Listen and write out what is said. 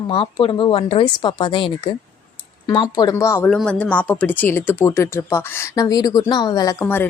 Mop போடும்போது 1.5 வயசு பாப்பா தான் எனக்கு. மாப் போடும்போது அவளும் வந்து மாப்பை பிடிச்சி இழுத்து போட்டுட்ருப்பா. நான் வீடு கூட்டினா அவள் விளக்கமாறு.